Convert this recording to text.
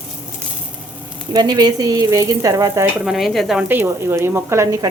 ఇవన్నీ వేసి వేగిన తర్వాత ఇప్పుడు మనం ఏం చేద్దామంటే ఈ ముక్కలన్నీ కట్.